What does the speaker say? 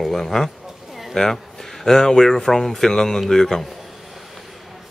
Then, huh? Yeah. Where from Finland do you come?